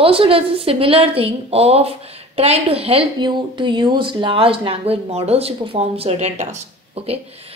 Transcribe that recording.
Also does a similar thing of trying to help you to use large language models to perform certain tasks. Okay.